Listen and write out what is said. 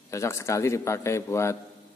Cocok sekali dipakai buat